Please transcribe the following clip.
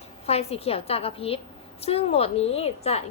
ไฟสีเขียวจะกระพริบ ซึ่งโหมดนี้จะ